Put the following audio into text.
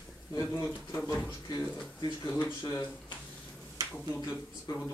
Ну, я думаю, тут треба трішки глибше копнути з приводу.